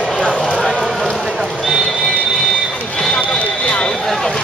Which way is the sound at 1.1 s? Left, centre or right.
Centre.